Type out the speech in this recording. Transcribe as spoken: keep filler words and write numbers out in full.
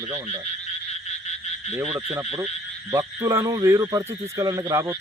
ఉండాలి. దేవుడు వచ్చినప్పుడు భక్తులను వేరుపరిచి తీసుకెళ్ళడానికి రాబోతున్నాడు.